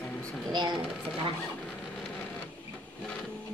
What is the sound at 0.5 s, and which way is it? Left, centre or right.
Speech, right.